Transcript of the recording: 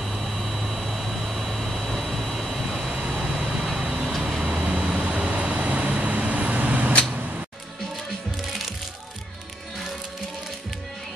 (no speech)